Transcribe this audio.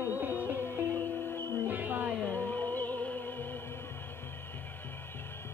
Through fire.